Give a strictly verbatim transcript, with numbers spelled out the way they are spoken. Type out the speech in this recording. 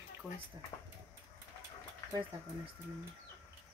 Cuesta. Cuesta con esta niña.